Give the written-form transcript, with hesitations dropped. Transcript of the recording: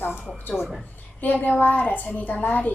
26 จุด เรียกได้ว่าดัชนีดอลลาร์ดี